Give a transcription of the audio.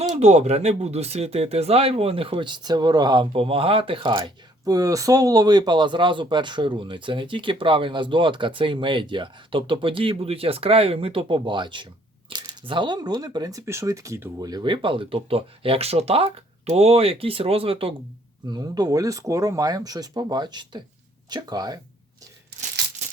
Ну, добре, не буду світити зайвого, не хочеться ворогам помагати, хай. Соуло випала зразу першою руною. Це не тільки правильна здогадка, це й медіа. Тобто події будуть яскраві, ми то побачимо. Загалом руни, в принципі, швидкі доволі випали. Тобто, якщо так, то якийсь розвиток, ну, доволі скоро маємо щось побачити. Чекаємо.